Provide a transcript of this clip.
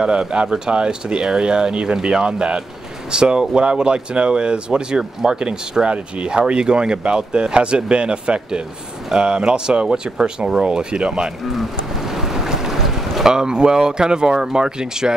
Got to advertise to the area and even beyond that. So what I would like to know is, what is your marketing strategy? How are you going about this? Has it been effective? And also, what's your personal role, if you don't mind? Well, kind of our marketing strategy.